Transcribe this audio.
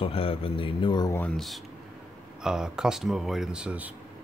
Have in the newer ones custom avoidances.